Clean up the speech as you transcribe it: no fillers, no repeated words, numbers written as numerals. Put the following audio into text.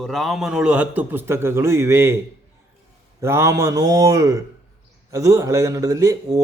ರಾಮನೋಳು 10 ಪುಸ್ತಕಗಳು ಇವೆ. ರಾಮನೋಳ್ ಅದು ಹಳೆಗನ್ನಡದಲ್ಲಿ.